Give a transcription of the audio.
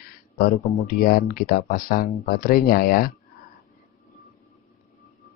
Baru kemudian kita pasang baterainya ya.